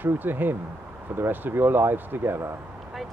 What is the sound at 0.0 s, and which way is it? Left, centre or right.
Speech, right.